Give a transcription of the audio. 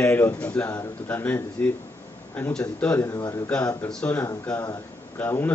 Del otro. Claro, totalmente, sí. Hay muchas historias en el barrio, cada persona, cada uno.